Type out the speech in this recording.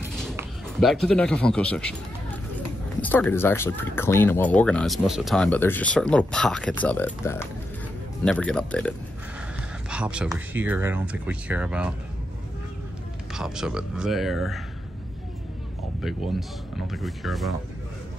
Back to the NECA Funko section. This Target is actually pretty clean and well organized most of the time, but there's just certain little pockets of it that never get updated. Pops over here, I don't think we care about. Pops over there. All big ones, I don't think we care about.